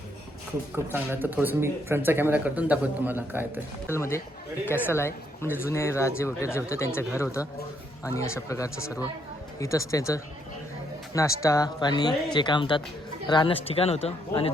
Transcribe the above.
खूप खूप चांगलं आहे. तर थोडंसं मी फ्रंटचा कॅमेरा करतो आणि दाखवतो तुम्हाला काय तर. मध्ये कॅसल आहे, म्हणजे जुने राजे वगैरे जे होते त्यांचं घर होतं आणि अशा प्रकारचं सर्व इथंच त्यांचं नाश्ता पाणी जे काय म्हणतात राहण्यास ठिकाण होतं आणि.